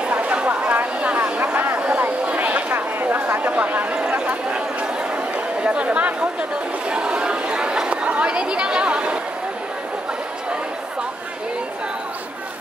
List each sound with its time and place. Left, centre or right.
0.1 s chatter: right
4.1 s a sound: right
5.6 s speech: centre
6.9 s chatter: centre